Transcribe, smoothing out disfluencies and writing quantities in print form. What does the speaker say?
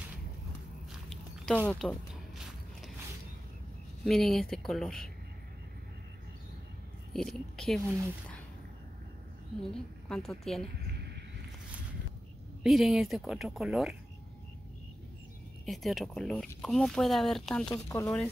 Todo, todo. Miren este color. Miren qué bonita. Miren cuánto tiene. Miren este otro color. Este otro color. ¿Cómo puede haber tantos colores?